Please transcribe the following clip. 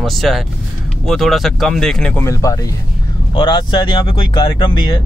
समस्या है वो थोड़ा सा कम देखने को मिल पा रही है। और आज शायद यहाँ पे कोई कार्यक्रम भी है।